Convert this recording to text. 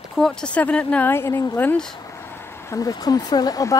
6:45 at night in England, and we've come for a little